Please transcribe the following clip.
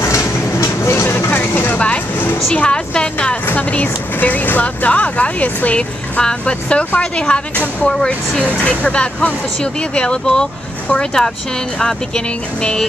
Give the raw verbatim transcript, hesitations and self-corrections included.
Waiting for the cart to go by. She has been uh, somebody's very loved dog, obviously, um, but so far they haven't come forward to take her back home, so she'll be available for adoption uh, beginning May.